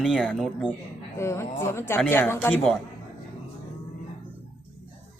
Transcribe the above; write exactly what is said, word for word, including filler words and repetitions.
เนี่ยโน้ตบุ๊ก เออมันเสียมันจับ อันเนี้ย แจกมันกัน คีย์บอร์ด